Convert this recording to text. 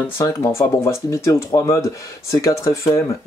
5, mais enfin bon, on va se limiter aux trois modes, C4 FM,